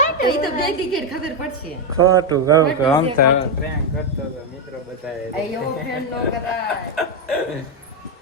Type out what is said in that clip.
તો એ તો બે ટિકિટ ખબર પડશે. ખોટું કહું કે આમ તો પ્રેમ કરતો હતો મિત્રો બધા. એવો ફ્રેન્ડ નો કરાય.